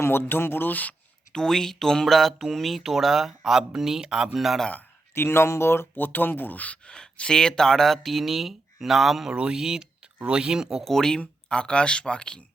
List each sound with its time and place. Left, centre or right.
0.0 s speech: left
1.3 s speech: centre
4.4 s speech: centre
5.1 s speech: left
6.0 s speech: left
6.8 s speech: left; by 9.3 s centre
9.3 s speech: right
10.2 s speech: right
10.4 s speech: centre
10.8 s speech: centre
11.4 s speech: left